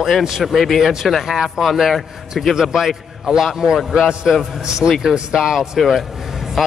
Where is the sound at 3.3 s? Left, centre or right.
Centre.